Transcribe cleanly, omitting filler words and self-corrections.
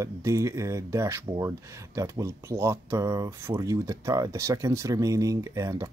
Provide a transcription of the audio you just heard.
dashboard that will plot for you the seconds remaining and the